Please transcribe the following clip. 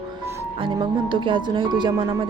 आणि मग म्हणतो की अजूनही तुझ्या मनामध्ये.